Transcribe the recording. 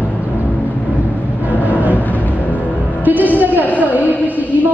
개최 시작에 앞서 AFC.